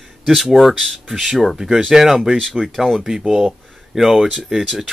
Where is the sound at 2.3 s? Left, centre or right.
Centre.